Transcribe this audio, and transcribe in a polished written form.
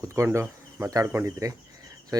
ಕುತ್ಕೊಂಡು ಮಾತಾಡ್ಕೊಂಡಿದ್ರಿ. ಸೊ.